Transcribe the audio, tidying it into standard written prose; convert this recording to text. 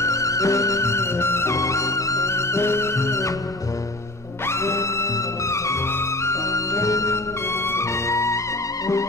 (no speech)